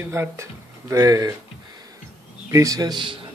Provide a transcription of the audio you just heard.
That the pieces